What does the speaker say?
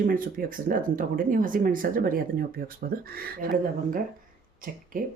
ಮೆಣಸು ಉಪಯೋಗಿಸೋದ್ರಿಂದ ಅದನ್ನು ತೊಗೊಂಡಿದ್ದು. ನೀವು ಹಸಿ ಮೆಣಸಾದರೆ ಬರೀ ಅದನ್ನೇ ಉಪಯೋಗಿಸ್ಬೋದು. 2 ಲವಂಗ, ಚಕ್ಕೆ.